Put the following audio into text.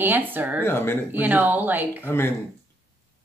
Answer. Yeah, I mean, you know, like, I mean,